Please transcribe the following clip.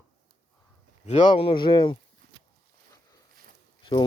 Взяв ножем. Все.